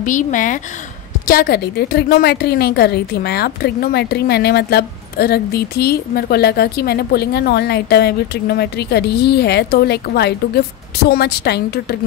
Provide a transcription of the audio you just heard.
अभी मैं क्या कर रही थी, ट्रिग्नोमेट्री नहीं कर रही थी मैं। अब ट्रिग्नोमेट्री मैंने मतलब रख दी थी, मेरे को लगा कि मैंने pulling and all nighter में भी ट्रिग्नोमेट्री करी ही है, तो like why to give so much time to.